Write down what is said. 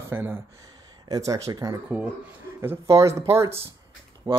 And it's actually kind of cool. As far as the parts, well,